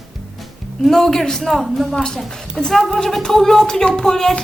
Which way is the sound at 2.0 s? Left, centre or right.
Centre.